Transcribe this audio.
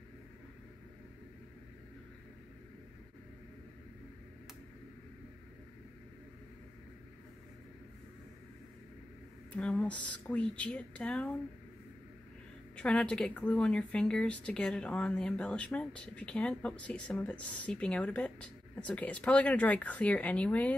And we'll squeegee it down. Try not to get glue on your fingers to get it on the embellishment if you can. Oh, see, some of it's seeping out a bit. That's okay. It's probably going to dry clear anyways.